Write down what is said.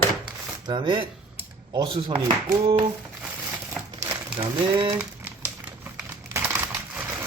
그 다음에 어수선이 있고, 그 다음에.